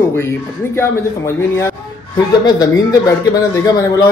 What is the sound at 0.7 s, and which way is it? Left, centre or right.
Speech, centre.